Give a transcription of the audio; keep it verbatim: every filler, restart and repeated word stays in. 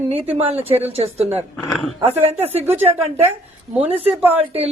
నీతిమాలిన చర్యలు చేస్తున్నారు. అసలు ఎంత సిగ్గుచేటంటే మున్సిపాలిటీ.